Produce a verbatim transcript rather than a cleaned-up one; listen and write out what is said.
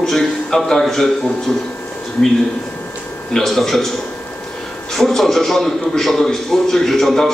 A także twórców z gminy miasta Przecław. Twórcom zrzeszonych w Klubie Środowisk Twórczych życzę dalszych.